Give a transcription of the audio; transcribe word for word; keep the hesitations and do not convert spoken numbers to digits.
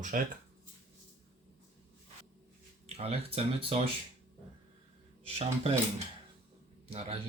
Ale chcemy coś champagne. Na razie.